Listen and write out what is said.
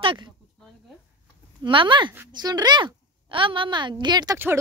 तक। मामा सुन रहे हो? मामा गेट तक छोड़।